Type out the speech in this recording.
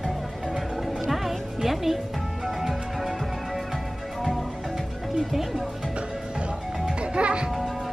Guys, yummy. What do you think?